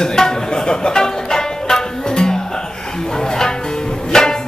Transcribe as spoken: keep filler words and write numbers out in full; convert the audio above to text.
ない。